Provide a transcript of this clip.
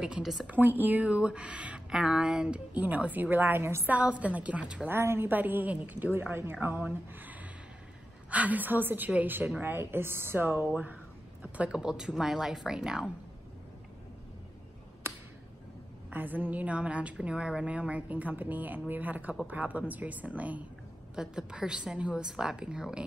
Can disappoint you. And, you know, if you rely on yourself, then like you don't have to rely on anybody and you can do it on your own. This whole situation, right, is so applicable to my life right now. As in, you know, I'm an entrepreneur, I run my own marketing company, and we've had a couple problems recently. But the person who was flapping her wings